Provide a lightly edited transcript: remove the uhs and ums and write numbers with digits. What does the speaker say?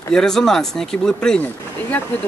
Є резонансні, які були прийняті. Як ви